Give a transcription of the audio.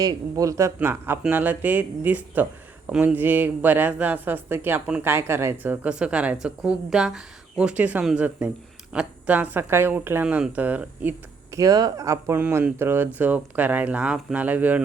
बोलतात ना, आपणाला ते दिसतं. म्हणजे बऱ्याचदा असं असतं की आपण काय करायचं, कसं करायचं, खूपदा गोष्टी समजत नाही. आत्ता सकाळी उठल्यानंतर इतकं आपण मंत्र जप करायला आपणाला वेळ.